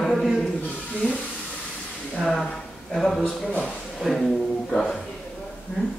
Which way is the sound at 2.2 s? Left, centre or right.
Centre.